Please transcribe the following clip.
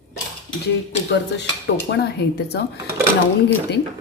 जे कुकरचं टोपण आहे त्याचं लावून घेते.